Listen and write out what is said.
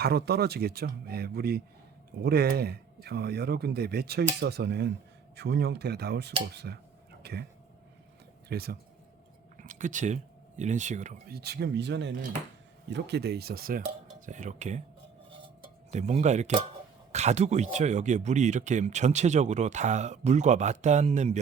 바로 떨어지겠죠. 예, 물이 오래 여러 군데 맺혀 있어서는 좋은 형태가 나올 수가 없어요. 이렇게. 그래서 끝을 이런 식으로, 지금 이전에는 이렇게 돼 있었어요. 자, 이렇게. 네, 뭔가 이렇게 가두고 있죠. 여기에 물이 이렇게 전체적으로 다 물과 맞닿는.